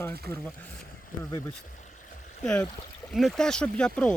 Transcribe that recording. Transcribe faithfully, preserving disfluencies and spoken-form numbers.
Курва, вибачте. Е, Не те, щоб я проти.